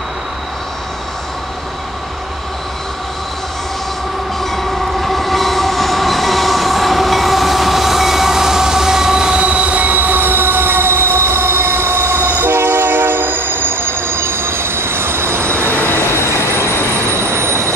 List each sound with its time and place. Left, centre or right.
4.4 s train: centre; by 15.7 s right
16.0 s train: left
17.2 s train: right